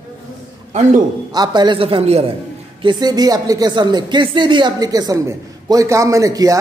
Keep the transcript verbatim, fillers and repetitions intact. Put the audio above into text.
Undo आप पहले से फैमिलियर हैं। किसी भी एप्लीकेशन में किसी भी एप्लीकेशन में कोई काम मैंने किया।